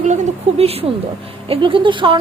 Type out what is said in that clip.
এগুলো কিন্তু খুবই সুন্দর। এগুলো কিন্তু স্বর্ণ।